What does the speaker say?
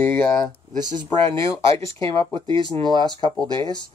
This is brand new. I just came up with these in the last couple days.